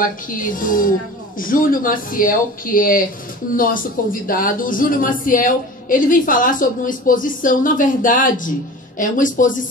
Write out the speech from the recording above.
Aqui do Júlio Maciel, que é o nosso convidado. O Júlio Maciel, ele vem falar sobre uma exposição, na verdade, é uma exposição.